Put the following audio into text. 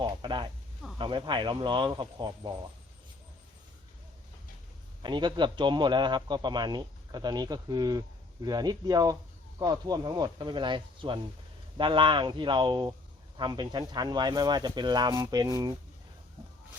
อบก็ได้ เอาไม้ไผ่ล้อมๆขอบๆบ่อ อันนี้ก็เกือบจมหมดแล้วนะครับ ก็ประมาณนี้ก็ตอนนี้ก็คือเหลือนิดเดียวก็ท่วมทั้งหมดก็ไม่เป็นไร ส่วนด้านล่างที่เราทำเป็นชั้นๆไว้ไม่ว่าจะเป็นลำเป็น